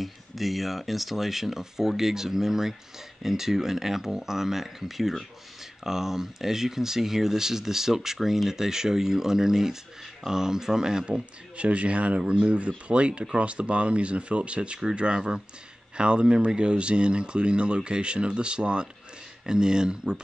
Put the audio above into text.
The installation of 4 gigs of memory into an Apple iMac computer. As you can see here, this is the silkscreen that they show you underneath from Apple. Shows you how to remove the plate across the bottom using a Phillips head screwdriver, how the memory goes in, including the location of the slot, and then